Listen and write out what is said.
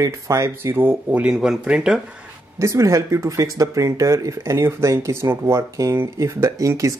4850 all-in-one printer. This will help you to fix the printer if any of the ink is not working, if the ink is